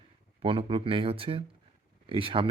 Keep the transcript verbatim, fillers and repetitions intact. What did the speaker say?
পৌনঃপুনিক নেই হচ্ছে এই সামনে।